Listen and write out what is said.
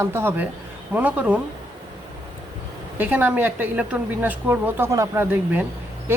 জানতে হবে। মনে করুন এখানে আমি একটা ইলেকট্রন বিন্যাস করব, তখন আপনারা দেখবেন।